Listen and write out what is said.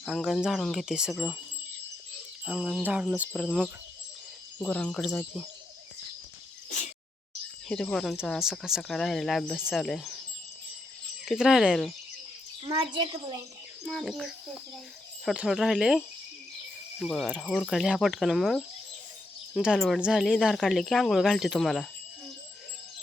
अंगण झाडून घेते सगळं. अंगण झाडूनच परत मग गुरांकडे जाते. इथे पोरांचा सकाळ सकाळ राहिलेला अभ्यास चालू आहे. किती राहिला रे? माझे एकच राहिले. माझे एकच राहिले. थोडं थोडं राहिले. बरं, उरका लिहा पटकन. मग झालवट झाली, धार काढली की आंघोळ घालते तुम्हाला.